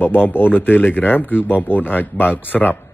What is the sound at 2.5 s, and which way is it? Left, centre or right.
Speech, left.